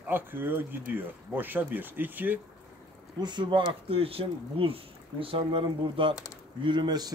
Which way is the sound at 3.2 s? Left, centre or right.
Right.